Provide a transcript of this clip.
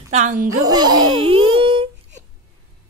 தங்க பேபி.